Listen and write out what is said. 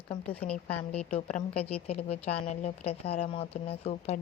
Welcome to Cine Family 2. ప్రముఖ G Telugu ఛానల్లో ప్రసారమవుతున్న super.